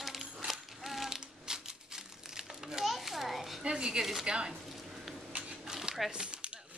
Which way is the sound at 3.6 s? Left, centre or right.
Right.